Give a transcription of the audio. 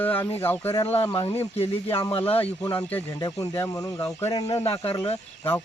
आम्ही गावकऱ्यांना मागणी केली की आम्हाला इकून आमच्या झेंड्याकून द्या म्हणून गावकऱ्यांना नाकारलं.